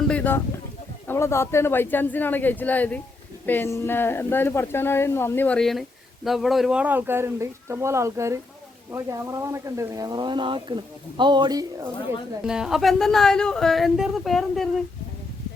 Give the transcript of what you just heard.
ഇതാ നമ്മളെ താത്തയാണ് ബൈ ചാൻസിനാണ് കഴിച്ചിലായത്. പിന്നെ എന്തായാലും പഠിച്ചവനായി നന്ദി പറയാണ്. ഇതാ ഇവിടെ ഒരുപാട് ആൾക്കാരുണ്ട്, ഇഷ്ടംപോലെ ആൾക്കാർ. നമ്മളെ ക്യാമറമാനൊക്കെ ഉണ്ടായിരുന്നു, ക്യാമറമാൻ ആക്കണ് ആ ഓടി അവർക്ക് കഴിച്ചിലായി. പിന്നെ അപ്പൊ എന്തെന്നായാലും എന്തായിരുന്നു പേരെന്തായിരുന്നു?